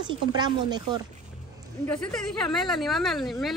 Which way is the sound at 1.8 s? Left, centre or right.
Centre.